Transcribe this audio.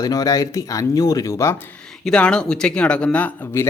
11,500 രൂപ. ഇതാണ് ഉച്ചയ്ക്ക് നടക്കുന്ന വില.